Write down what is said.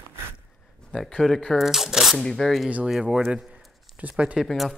that could occur that can be very easily avoided just by taping off.